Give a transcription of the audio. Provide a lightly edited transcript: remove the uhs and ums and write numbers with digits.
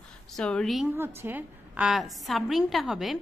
So ring হচ্ছে সাবরিংটা হবে।